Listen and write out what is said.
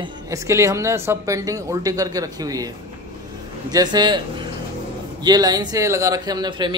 इसके लिए हमने सब पेंटिंग उल्टी करके रखी हुई है। जैसे ये लाइन से लगा रखे हमने फ्रेमिंग।